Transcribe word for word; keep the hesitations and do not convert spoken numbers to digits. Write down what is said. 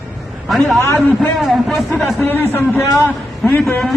आणि आज इथे उपस्थित असलेली संख्या ही.